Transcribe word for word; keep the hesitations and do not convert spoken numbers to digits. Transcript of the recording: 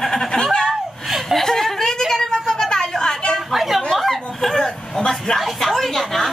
Mika! Siyempre, hindi ka rin magpapatalo, ate. Ay, naman! O mas grabe sa akin yan, ha?